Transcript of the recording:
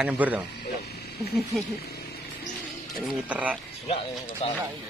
Nyembur to. Ngiter. Enggak.